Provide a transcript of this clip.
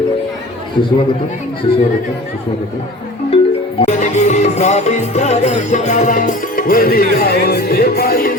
सुस्वागतम, सुस्वागतम, सुस्वागतम. गिरी स्वामींच्या दर्शनाला वली गावचे पायी.